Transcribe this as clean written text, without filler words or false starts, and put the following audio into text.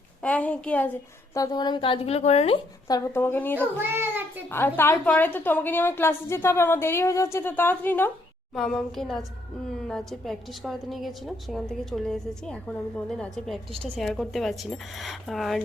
হ্যাঁ হ্যাঁ, কি আছে, ততক্ষণ আমি কাজগুলো করে নিই, তারপর তোমাকে নিয়ে তো আর তারপরে তো তোমাকে নিয়ে আমার ক্লাসে যেতে হবে, আমার দেরি হয়ে যাচ্ছে, তো তাড়াতাড়ি নাও। মামামকে নাচের প্র্যাকটিস করাতে নিয়ে গেছিলাম, সেখান থেকে চলে এসেছি। এখন আমি তোমাদের নাচের প্র্যাকটিসটা শেয়ার করতে পারছি না। আর।